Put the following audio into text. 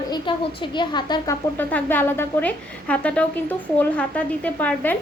এটা হচ্ছে গিয়ে হাতার কাপড়টা থাকবে আলাদা করে, হাতাটাও কিন্তু ফুল হাতা দিতে পারবেন।